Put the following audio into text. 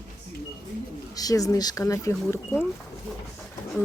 Ще знижка на фігурку.